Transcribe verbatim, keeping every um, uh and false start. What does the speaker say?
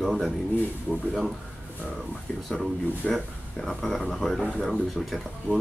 Doang. Dan ini gue bilang uh, makin seru juga. Kenapa? Karena Højlund sekarang udah bisa cetak gol.